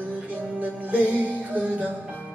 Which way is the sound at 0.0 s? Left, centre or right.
Right.